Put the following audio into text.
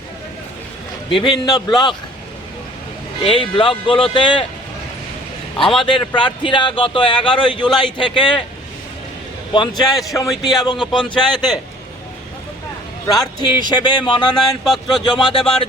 বিভিন্ন ব্লক, এই ব্লকগুলোতে আমাদের প্রার্থীরা গত 11ই জুলাই থেকে পঞ্চায়েত সমিতি এবং পঞ্চায়েতে প্রার্থী হিসেবে মনোনয়নপত্র জমা দেবার।